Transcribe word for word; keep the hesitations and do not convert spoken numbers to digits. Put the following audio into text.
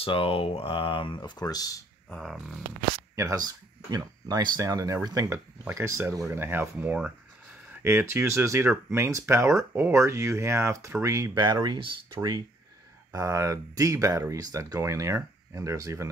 So, um, of course, um, it has, you know, nice sound and everything, but like I said, we're gonna have more. It uses either mains power or you have three batteries, three, uh, D batteries that go in there, and there's even